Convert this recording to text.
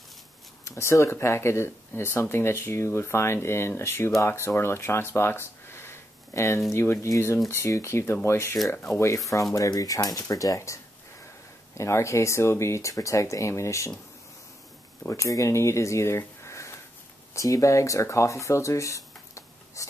A silica packet is something that you would find in a shoebox or an electronics box, and you would use them to keep the moisture away from whatever you're trying to protect. In our case, it will be to protect the ammunition. What you're going to need is either tea bags or coffee filters,